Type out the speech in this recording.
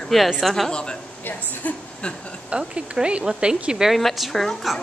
Yes, It really is. We love it. Yes. Okay, great. Well, thank you very much for Welcome.